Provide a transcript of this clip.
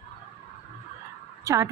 Chart.